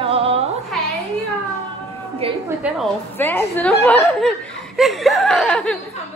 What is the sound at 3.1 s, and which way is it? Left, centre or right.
Speech, centre.